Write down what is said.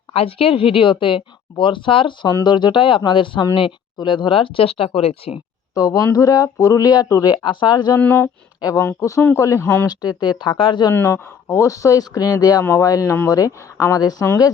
আজকের ভিডিওতে বর্ষার সৌন্দর্যটাই আপনাদের সামনে তুলে ধরার চেষ্টা করেছি। তো বন্ধুরা, পুরুলিয়া ট্যুরে আসার জন্য এবং কুসুমকলি হোমস্টেতে থাকার জন্য অবশ্যই স্ক্রিনে দেওয়া মোবাইল নম্বরে আমাদের সঙ্গে।